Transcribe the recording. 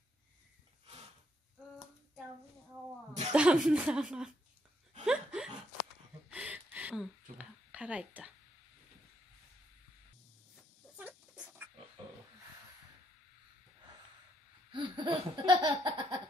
응, 너무 나와. 땀 나와. 응, 갈아입자.